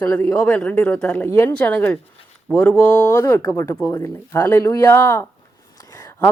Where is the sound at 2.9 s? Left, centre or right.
Left.